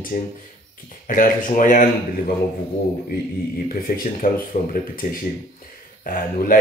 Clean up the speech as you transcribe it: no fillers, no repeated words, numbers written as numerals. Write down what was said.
Kahle kahle swin'wanyana ni believe ngopfu ku perfection comes from repetition. Ni vula.